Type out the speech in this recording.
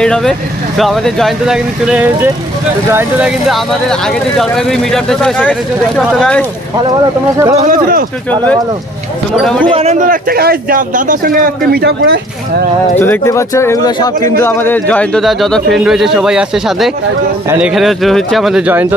হবে। তো আমাদের জয়ন্ত দা কিন্তু চলে এসেছে। তো জয়ন্ত দা কিন্তু আমাদের আগে যে জলপাইগুড়ি মিট আপটা ছিল সেখানে দেখতে পাচ্ছ গাইস। ভালো ভালো, তোমরা সবাই ভালো আছো? চলবে। তো মোটামুটি খুব আনন্দ লাগছে গাইস দাদার সঙ্গে আজকে মিট আপ করে। তো দেখতে পাচ্ছ এগুলো সব কিন্তু আমাদের জয়ন্ত দা যত ফ্রেন্ড রয়েছে সবাই আসছে সাথে। এন্ড এখানে হচ্ছে আমাদের জয়ন্ত।